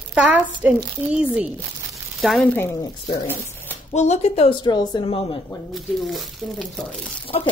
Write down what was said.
Fast and easy diamond painting experience. We'll look at those drills in a moment when we do inventory. Okay.